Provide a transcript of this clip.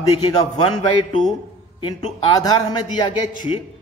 देखिएगा 1/2 इंटू आधार हमें दिया गया 6।